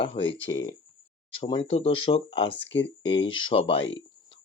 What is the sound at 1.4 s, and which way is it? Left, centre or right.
Speech, left.